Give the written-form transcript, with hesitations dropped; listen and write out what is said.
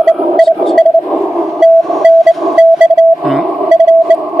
C'est parti.